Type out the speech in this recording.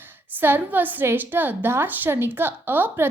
ಸರ್ವಶ್ರೇಷ್ಠ ದಾರ್ಶನಿಕ.